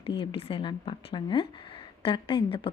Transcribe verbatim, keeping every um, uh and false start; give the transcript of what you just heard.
Tea எப்படி செய்யலான்னு பார்க்கலாங்க. கரெக்டாக இந்த பக்கம்.